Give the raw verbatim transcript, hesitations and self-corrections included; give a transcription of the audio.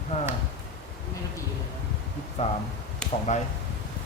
ห้า ไม่รู้กี่เลย ยี่สิบสามสองได้